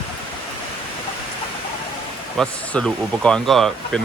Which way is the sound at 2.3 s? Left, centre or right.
Centre.